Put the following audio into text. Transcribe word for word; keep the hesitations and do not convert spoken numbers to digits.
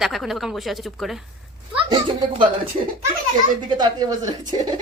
দেখো এখন দেখো কেমন বসে আছে চুপ করে। এই ছবিটা খুব ভালো আছে, কেকের দিকে তাকিয়ে বসে আছে।